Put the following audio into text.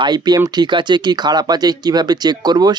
IPM ঠিক আছে কি খারাপ আছে কিভাবে চেক করব।